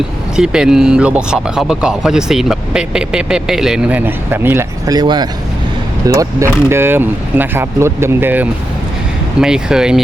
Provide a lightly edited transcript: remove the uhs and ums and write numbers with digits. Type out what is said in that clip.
ที่เป็นโรบอคอปเขาประกอบเขาจะซีลแบบเป๊ะเป๊ะเป๊ะเป๊ะเป๊ะเลยนะเพื่อนนะแบบนี้แหละเขาเรียกว่า รถเดิมๆนะครับรถเดิมๆไม่เคยมี